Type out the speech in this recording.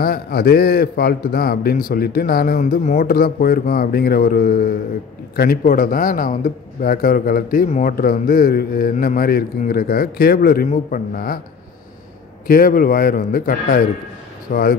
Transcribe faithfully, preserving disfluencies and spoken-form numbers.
அதே ஃபால்ட்டு தான் அப்படின்னு சொல்லிவிட்டு நான் வந்து மோட்ரு தான் போயிருக்கோம் அப்படிங்கிற ஒரு கணிப்போடு தான் நான் வந்து பேக் கவர் கழட்டி மோட்ரை வந்து என்ன மாதிரி இருக்குங்கிறதுக்காக கேபிளை ரிமூவ் பண்ணால் கேபிள் ஒயர் வந்து கட் ஆகிருக்கு. ஸோ அது.